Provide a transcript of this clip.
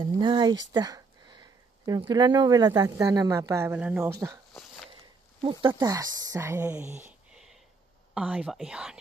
Näistä. No, kyllä ne on vielä taitaa nämä päivällä nousta. Mutta tässä hei. Aivan ihania.